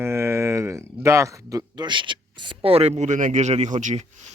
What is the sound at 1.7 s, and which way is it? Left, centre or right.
Speech, right.